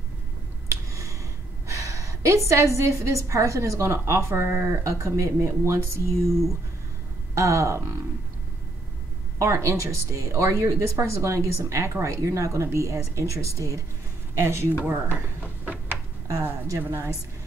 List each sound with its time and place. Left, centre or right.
1.7 s a woman's voice: right
7.3 s a woman's voice: right
9.4 s a woman's voice: right
16.8 s speech: right